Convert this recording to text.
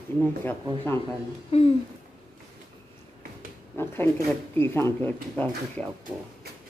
那小锅上班了。嗯。那看这个地上就知道是小锅。